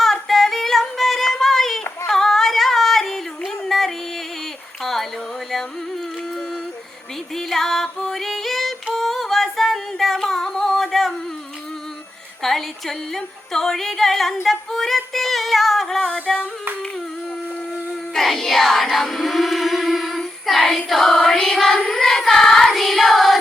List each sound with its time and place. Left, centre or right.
0.0 s singing: centre
2.0 s yodeling: centre
3.4 s music: centre
4.8 s a sound: centre
7.3 s music: centre
12.4 s music: centre
14.4 s female singing: centre
16.0 s music: centre
18.1 s music: centre
21.8 s child singing: centre